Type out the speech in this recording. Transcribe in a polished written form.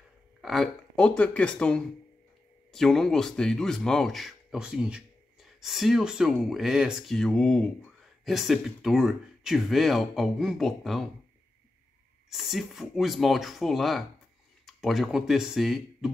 A outra questão que eu não gostei do esmalte é o seguinte: se o seu ESC ou receptor tiver algum botão, se o esmalte for lá, pode acontecer do